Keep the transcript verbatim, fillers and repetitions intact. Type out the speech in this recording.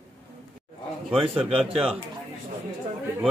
गोंय सरकारच्या.